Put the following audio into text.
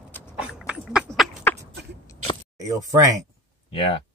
Yo, Frank. Yeah.